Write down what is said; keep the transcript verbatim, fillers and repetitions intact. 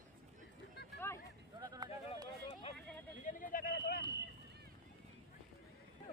ନିଜେ ନିଜେ ଜାଗାରେ।